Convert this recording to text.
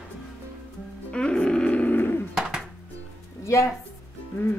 Yes.